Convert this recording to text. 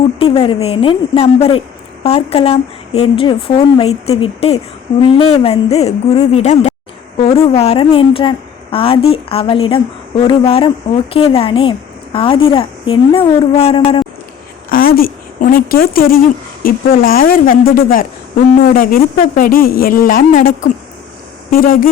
கூட்டி வருவேன்னு நம்புறேன், பார்க்கலாம் என்று ஃபோன் வைத்துவிட்டு உள்ளே வந்து குருவிடம் ஒரு வாரம் என்றான். ஆதி அவளிடம் ஒரு வாரம் ஓகே தானே? ஆதிரா, என்ன ஒரு வாரம்? ஆதி, உனக்கே தெரியும், இப்போ லாயர் வந்துடுவார், உன்னோட விருப்பப்படி எல்லாம் நடக்கும். பிறகு.